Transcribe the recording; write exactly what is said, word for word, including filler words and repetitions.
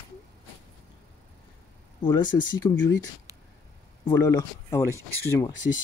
Voilà, celle-ci comme du rite. Voilà là. Ah voilà, excusez-moi, c'est ici.